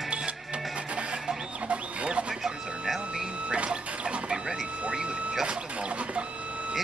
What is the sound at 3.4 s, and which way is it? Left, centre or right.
Vehicle, right.